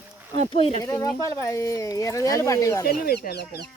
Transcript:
పోయి 20 రూపాయలు 20,000 పడ్డాయి. సెల్లు పెట్టాలి అక్కడ.